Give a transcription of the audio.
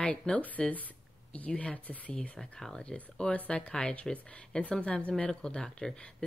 Diagnosis, you have to see a psychologist or a psychiatrist and sometimes a medical doctor.